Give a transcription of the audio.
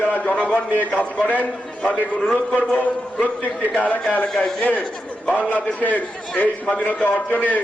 যারা জনগণ নিয়ে কাজ করেন তাদেরকে অনুরোধ করব, প্রত্যেকটি এলাকা এলাকায় গিয়ে বাংলাদেশের এই স্বাধীনতা অর্জনে।